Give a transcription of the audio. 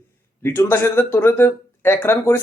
লিটন দাসের তোরে তো 1 রান করে।